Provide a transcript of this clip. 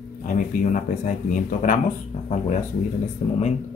Ahí me pide una pesa de 500 gramos, la cual voy a subir en este momento.